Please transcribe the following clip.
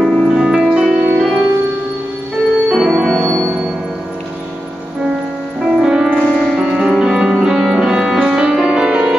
(no speech)